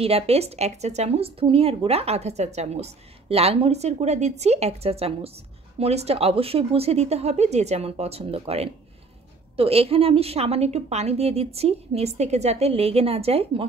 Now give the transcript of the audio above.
জিরা পেস্ট 1 চা চামচ, ধনিয়ার গুঁড়া আধা চা চামচ, লাল মরিচের গুঁড়া দিচ্ছি 1 চা চামচ। মরিচটা অবশ্যই বুঝে দিতে হবে, যে যেমন পছন্দ করেন। তো এখানে আমি সামান্য একটু পানি দিয়ে দিচ্ছি, নিচ থেকে যাতে লেগে না যায়।